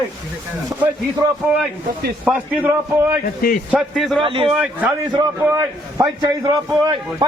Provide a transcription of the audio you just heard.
30 रुपये, 35 रुपये, 36 रुपये, 40 रुपये, 45 रुपये.